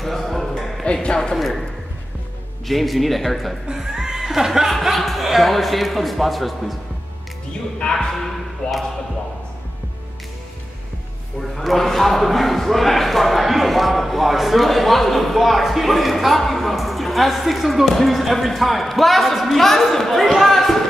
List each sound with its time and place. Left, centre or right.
0.0 s a sound: centre
1.0 s speech: left
1.3 s speech: centre
3.7 s speech: centre
7.9 s speech: centre
11.5 s speech: centre